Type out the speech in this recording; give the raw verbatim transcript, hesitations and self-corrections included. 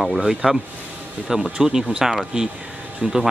Màu là hơi thâm, hơi thâm một chút nhưng không sao, là khi chúng tôi.